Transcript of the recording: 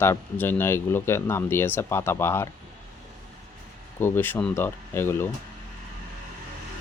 তার জন্য এগুলোকে নাম দিয়েছে পাতাবাহার। খুবই সুন্দর এগুলো।